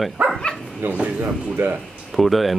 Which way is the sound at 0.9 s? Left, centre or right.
Right.